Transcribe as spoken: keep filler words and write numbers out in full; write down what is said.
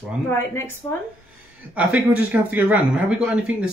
One. Right, next one. I think we're just gonna have to go random. Have we got anything this?